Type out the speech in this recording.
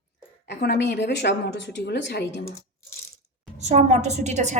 এখন আমি এভাবে সব মটরশুঁটিগুলো ছাড়িয়ে নেব। সব মটরশুঁটিটা।